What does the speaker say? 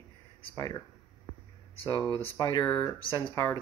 Spyder. So the Spyder sends power to